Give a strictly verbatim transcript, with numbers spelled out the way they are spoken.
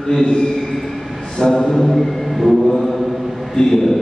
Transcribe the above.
Satu, dua, tiga.